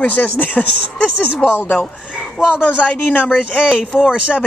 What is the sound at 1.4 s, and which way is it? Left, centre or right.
Speech, centre.